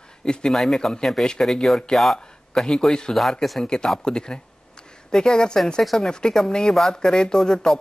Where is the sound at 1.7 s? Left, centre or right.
Centre.